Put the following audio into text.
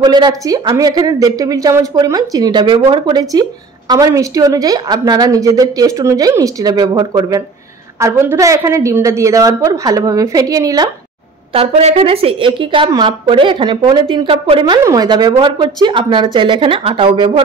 বলে রাখছি, আমি এখানে 1.5 টেবিল চামচ পরিমাণ চিনিটা ব্যবহার করেছি। আমার মিষ্টি অনুযায়ী আপনারা নিজেদের টেস্ট অনুযায়ী মিষ্টিটা ব্যবহার করবেন। আর বন্ধুরা, এখানে ডিমটা দিয়ে দেওয়ার পর ভালোভাবে ফেটিয়ে নিলাম। তারপরে এখানে সেই একই কাপ মাপ করে এখানে 2.75 কাপ পরিমাণ ময়দা ব্যবহার করছি। আপনারা চাইলে এখানে আটাও ব্যবহার